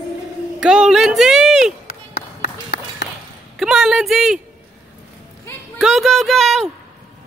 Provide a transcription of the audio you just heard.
Go, Lindsay! Come on, Lindsay! Go, go, go!